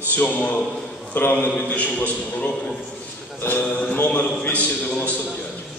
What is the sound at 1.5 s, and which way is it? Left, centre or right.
A man's voice, left.